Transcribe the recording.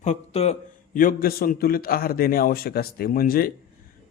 फक्त योग्य संतुलित आहार देणे आवश्यक असते. म्हणजे.